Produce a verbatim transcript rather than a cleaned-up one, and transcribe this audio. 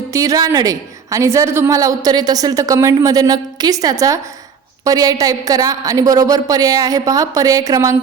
रानडे. आणि जर तुम्हाला उत्तर येत असेल तर कमेंटमध्ये नक्कीच त्याचा पर्याय टाईप करा. आणि बरोबर पर्याय आहे पहा, पर्याय क्रमांक.